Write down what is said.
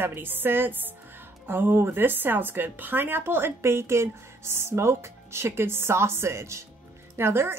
Oh, this sounds good. Pineapple and bacon smoked chicken sausage. Now there